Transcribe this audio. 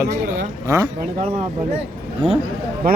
ఆ? ఆ?